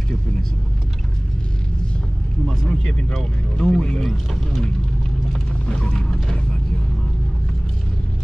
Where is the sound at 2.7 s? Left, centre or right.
Left.